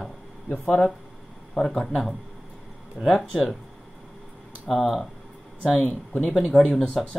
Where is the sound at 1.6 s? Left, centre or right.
Centre.